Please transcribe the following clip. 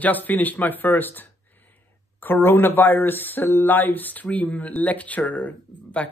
Just finished my first coronavirus live stream lecture back.